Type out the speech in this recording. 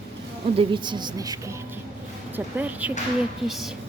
О, дивіться, знижки які. Це перчики якісь.